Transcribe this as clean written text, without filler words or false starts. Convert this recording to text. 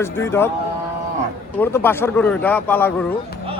দুই দাঁত। ওর তো বাসার গরু, এটা পালা গরু।